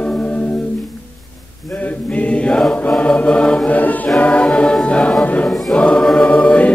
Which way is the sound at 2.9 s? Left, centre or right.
Centre.